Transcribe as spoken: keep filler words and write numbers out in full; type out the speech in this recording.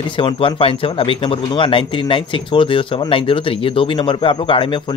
Three seven two one five seven. अब एक number बोलूंगा nine three nine six four zero seven nine zero three. ये दो भी नंबर पे आप लोग गाड़ी में फोन।